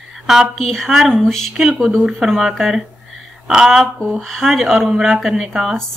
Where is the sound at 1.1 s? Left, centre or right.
Centre.